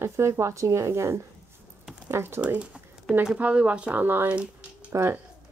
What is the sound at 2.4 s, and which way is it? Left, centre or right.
Speech, right.